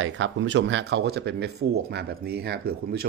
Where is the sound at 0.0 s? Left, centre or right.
Right.